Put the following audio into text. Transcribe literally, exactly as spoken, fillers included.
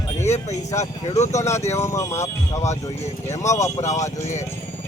અને એ પૈસા ખેડૂતોના દેવામાં માફ થવા જોઈએ, એમાં વપરાવા જોઈએ.